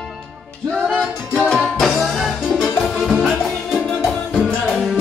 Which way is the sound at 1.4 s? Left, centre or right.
Centre.